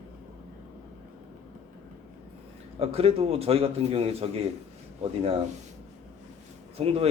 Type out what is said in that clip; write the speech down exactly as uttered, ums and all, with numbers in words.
아, 그래도 저희 같은 경우에 저기 어디냐 송도에.